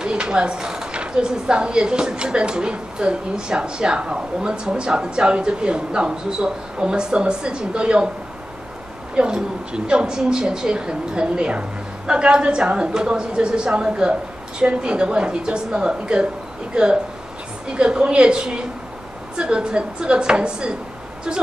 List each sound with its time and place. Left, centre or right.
0.0 s a woman's voice: centre
9.1 s a woman's voice: centre